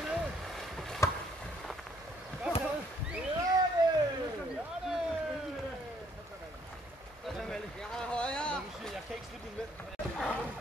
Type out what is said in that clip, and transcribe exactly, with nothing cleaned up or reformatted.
Jeg har højere. Jeg kan ikke slippe min ven.